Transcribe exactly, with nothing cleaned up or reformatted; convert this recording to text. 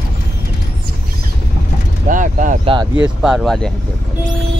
कहाँ कहाँ कहाँ ये इस पार वाले हैं देखो।